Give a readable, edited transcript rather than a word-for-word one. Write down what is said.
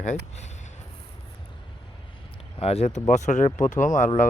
আর যেহেতু বছরের প্রথম আলু।